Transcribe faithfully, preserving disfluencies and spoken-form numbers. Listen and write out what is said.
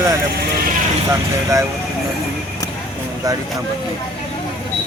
झाल्यामुळं ते सांगताय ड्रायव्हर तुम्ही गाडी थांबत नाही.